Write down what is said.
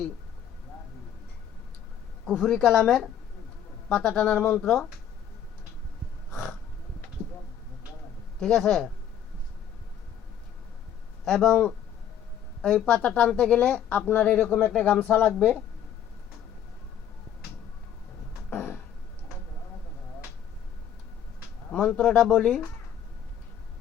কুফরি কালামের পাতা টানার মন্ত্র, ঠিক আছে? এবং এই পাতা টানতে গেলে আপনার এরকম একটা গামছা লাগবে। মন্ত্রটা বলি।